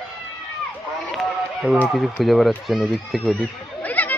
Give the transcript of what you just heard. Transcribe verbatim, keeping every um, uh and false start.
আর উনি কিছু খুঁজে বেড়াচ্ছেন এদিক থেকে ওদিক।